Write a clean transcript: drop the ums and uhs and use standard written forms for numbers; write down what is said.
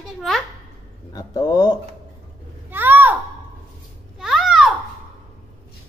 Satu.